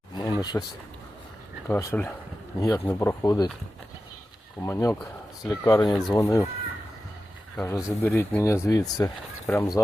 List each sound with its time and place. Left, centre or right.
0.2 s a sound: centre
1.6 s speech: centre
4.6 s speech: centre
7.5 s speech: centre